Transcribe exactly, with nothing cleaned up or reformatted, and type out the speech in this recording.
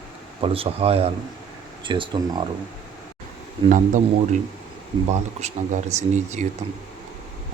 పలు సహాయాలు చేస్తున్నారు. నందమూరి బాలకృష్ణ గారి సినీ జీవితం.